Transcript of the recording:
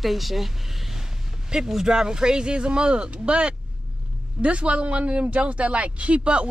Station. People was driving crazy as a mug, but this wasn't one of them jumps that like keep up.